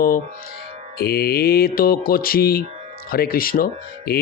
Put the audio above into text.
এ তো কচি। হরে কৃষ্ণ।